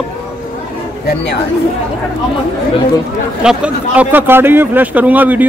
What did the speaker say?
धन्यवाद। बिल्कुल। आपका कार्ड भी मैं फ्लैश करूंगा वीडियो।